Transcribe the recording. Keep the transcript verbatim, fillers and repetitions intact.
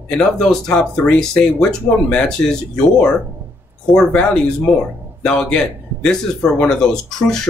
And of those top three, say which one matches your core values more. Now, again, this is for one of those crucial